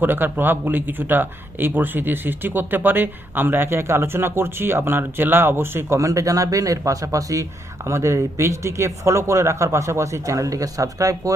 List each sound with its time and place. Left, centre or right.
0.0 s speech: right